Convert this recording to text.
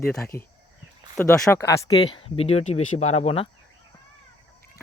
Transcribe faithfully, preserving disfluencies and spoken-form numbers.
দিয়ে থাকি। তো দর্শক, আজকে ভিডিওটি বেশি বাড়াবো না।